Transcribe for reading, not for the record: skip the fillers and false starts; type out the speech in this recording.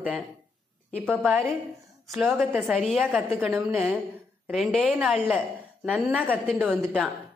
இப்ப பாரு, ஸ்லோகத்தை சரியா கத்துக்கணும்னு 2 நாள்ல நன்னா கத்துண்டு வந்துட்டான்.